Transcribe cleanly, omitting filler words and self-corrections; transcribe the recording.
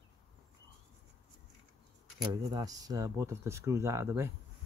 There we go, that's both of the screws out of the way.